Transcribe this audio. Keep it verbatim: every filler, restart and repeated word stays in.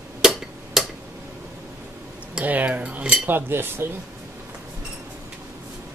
There, unplug this thing.